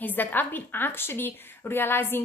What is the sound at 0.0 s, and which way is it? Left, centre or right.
A woman's voice, left.